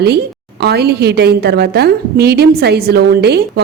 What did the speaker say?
oil heat అయిన తర్వాత medium సైజులో ఉండే